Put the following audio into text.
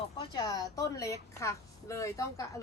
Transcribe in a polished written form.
ก็จะต้นเล็กค่ะ เลยต้อง